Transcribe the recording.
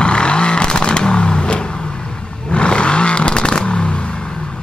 (no speech)